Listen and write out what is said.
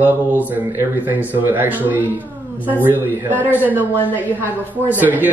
Levels and everything, so it actually really helps. Better than the one that you had before then.